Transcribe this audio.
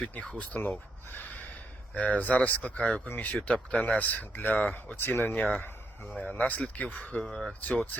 Освітніх установ. Зараз скликаю комісію ТЕБ ТНС для оцінення наслідків цього.